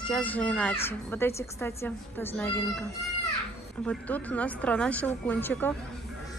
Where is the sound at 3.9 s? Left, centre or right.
Centre.